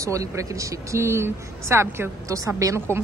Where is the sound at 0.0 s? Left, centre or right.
Centre.